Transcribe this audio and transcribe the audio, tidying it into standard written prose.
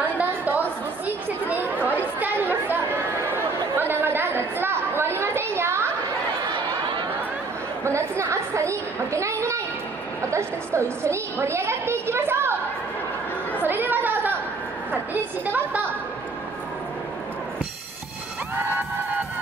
だんだんと涼しい季節に変わりつつありますが、まだまだ夏は終わりませんよ。真夏の暑さに負けないぐらい、私たちと一緒に盛り上がっていきましょう。それではどうぞ、勝手にシンドバッド。